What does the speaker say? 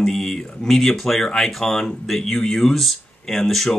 The media player icon that you use and the show.